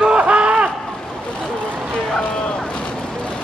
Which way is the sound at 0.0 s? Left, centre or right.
Right.